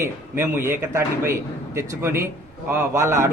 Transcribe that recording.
మేము ఏకతాటిపై తెచ్చుకొని వాళ్ళ.